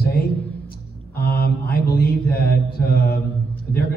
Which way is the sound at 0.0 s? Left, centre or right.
Left.